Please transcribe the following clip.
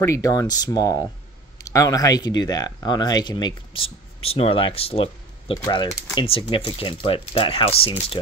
Pretty darn small. I don't know how you can do that. I don't know how you can make Snorlax look rather insignificant, but that house seems to